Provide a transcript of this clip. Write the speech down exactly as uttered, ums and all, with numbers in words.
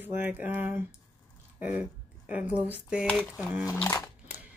Like um a, a glue stick, um.